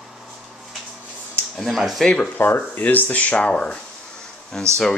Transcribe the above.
And then my favorite part is the shower. And so